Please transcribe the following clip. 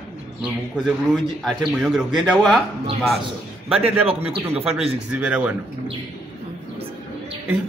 Mukoze bulungi ate mweyongere okugenda wa mu maaso. Mbadde ndaba ku mikutu nga fundraising zibeera wano.